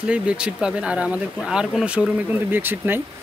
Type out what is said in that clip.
Bedsheet পাবেন। আর আমাদের আর কোনো শোরুমে কিন্তু বেডশিট নাই।